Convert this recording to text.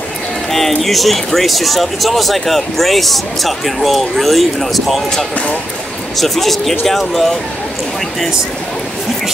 And usually you brace yourself. It's almost like a brace tuck and roll, really, even though it's called a tuck and roll. So if you just get down low, like this, keep your